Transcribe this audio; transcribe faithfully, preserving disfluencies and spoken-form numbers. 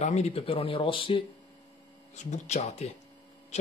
Grammi di peperoni rossi sbucciati.